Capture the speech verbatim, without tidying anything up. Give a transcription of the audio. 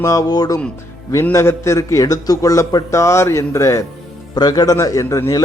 ஆன்மாவோடும் விண்ணகத்திற்கு எடுத்துக்கொள்ளப்பட்டார் என்ற பிரகடன என்ற நிலை.